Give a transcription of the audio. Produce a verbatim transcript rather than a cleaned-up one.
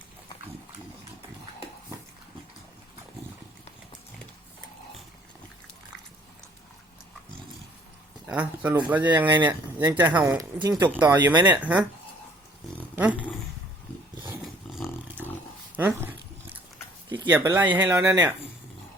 อ่ะสรุปแล้วจะยังไงเนี่ย ยังจะเห่าจิ้งจกต่ออยู่ไหมเนี่ยฮะ ฮะ ฮะ ขี้เกียจไปไล่ให้แล้วนะเนี่ย